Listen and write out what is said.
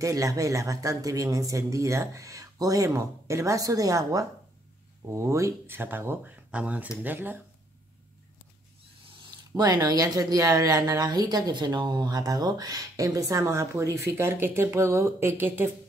Las velas bastante bien encendidas, cogemos el vaso de agua. Uy, se apagó. Vamos a encenderla. Bueno, ya encendí la naranjita que se nos apagó. Empezamos a purificar que este fuego, que este